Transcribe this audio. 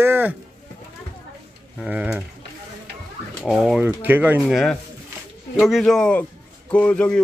예. 개가 있네. 여기 저기.